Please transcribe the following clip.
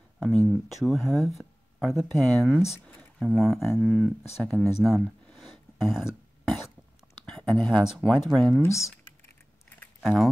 I mean, two are the pins, and one and second is none. And it has white rims.